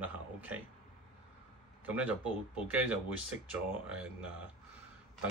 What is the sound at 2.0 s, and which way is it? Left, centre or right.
Speech, centre.